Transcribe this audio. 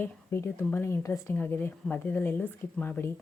Video ತುಂಬಾ interesting ಆಗಿದೆ, ಮಧ್ಯದಲ್ಲಿ ಎಲ್ಲೂ ಸ್ಕಿಪ್ ಮಾಡಬೇಡಿ.